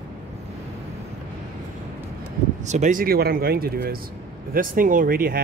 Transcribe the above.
So basically what I'm going to do is, this thing already